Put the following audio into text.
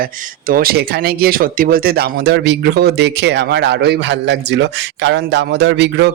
তো সেখানে গিয়ে সত্যি বলতে দামোদর বিগ্রহ দেখে আমার আরোই ভাল লাগছিল, কারণ দামোদর বিগ্রহ।